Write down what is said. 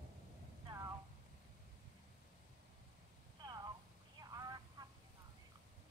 So we are happy about it.